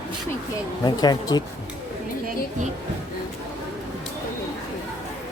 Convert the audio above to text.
แมงแคงจิก แมงแคงจิก.